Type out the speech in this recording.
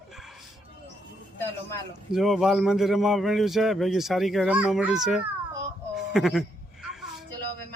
ચાલો માલો. જો બાલ મંદિર રમવા મળ્યું છે, ભેગી સારી કે રમવા મળી છે. ચલો હવે.